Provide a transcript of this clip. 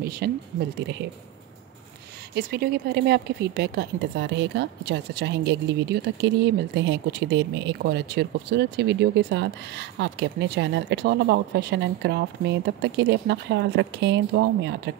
मिलती रहे। इस वीडियो के बारे में आपके फीडबैक का इंतज़ार रहेगा। इजाज़त चाहेंगे अगली वीडियो तक के लिए। मिलते हैं कुछ ही देर में एक और अच्छी और खूबसूरत सी वीडियो के साथ आपके अपने channel it's all about fashion and craft में। तब तक के लिए अपना ख्याल रखें, दुआओं में याद रखें।